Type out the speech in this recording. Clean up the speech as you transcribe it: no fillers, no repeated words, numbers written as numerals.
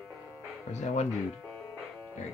Where's that one dude? There he